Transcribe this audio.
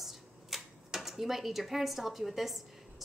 You might need your parents to help you with this.